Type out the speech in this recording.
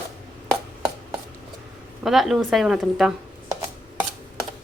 അപ്പോൾ അതാ ലൂസായി വന്നിട്ടുണ്ട് കേട്ടോ.